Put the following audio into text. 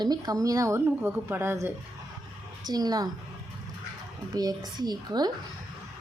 கம்மியாக தான் வரும், நமக்கு வகுப்படாது. சரிங்களா? அப்போ எக்ஸ் ஈக்குவல்.